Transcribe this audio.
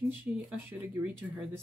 I should agree to her this.